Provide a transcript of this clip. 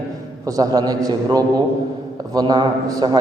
Поза границі гробу, вона сягає.